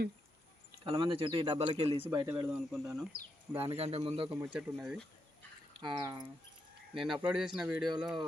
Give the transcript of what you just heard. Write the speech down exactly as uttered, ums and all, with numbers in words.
కలమంద చెట్టు ఈ డబ్బాలకి వెళ్ళి తీసి బయట పెడదాం అనుకుంటాను. దానికంటే ముందు ఒక ముచ్చట ఉన్నది. నేను అప్లోడ్ చేసిన వీడియోలో.